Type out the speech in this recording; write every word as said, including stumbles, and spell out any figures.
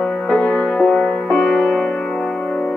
(no speech)